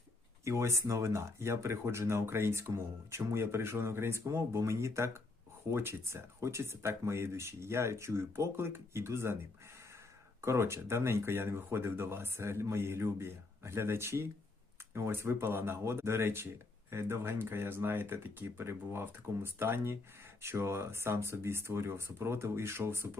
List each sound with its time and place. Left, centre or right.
0.4 s speech: right
10.4 s speech: right